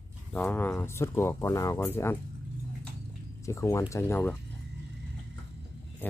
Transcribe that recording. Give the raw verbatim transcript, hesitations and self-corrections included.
Đó là suất của con nào con sẽ ăn, chứ không ăn tranh nhau được.